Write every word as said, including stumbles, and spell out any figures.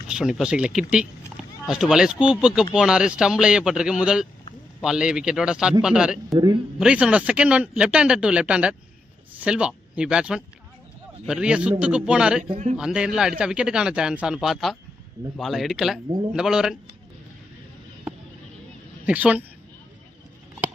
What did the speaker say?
First one இப்போ ஸ்ட்ரைக்கில் கிட்டி. ஃபர்ஸ்ட் பாலே ஸ்கூப்புக்கு போனார், ஸ்டம்ப்லேயே பட்டிருக்கு. முதல் பால்லேயே விக்கெட்டோட ஸ்டார்ட் பண்ணுறாரு. ரீசனோட second one left hander to left hander Selva new batsman. பெரிய சுத்துக்கு போனார். அந்த எண்டில் அடித்தா விக்கெட்டுக்கான சான்ஸான்னு பார்த்தா பாலை எடுக்கலை. இந்த பால் ஒரு run. Next one.